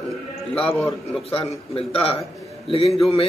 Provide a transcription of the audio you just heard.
लाभ और नुकसान मिलता है, लेकिन जो मेन।